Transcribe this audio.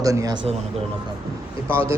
পাওদানি আছে মনে করেন আপনার, এই পাওদানি।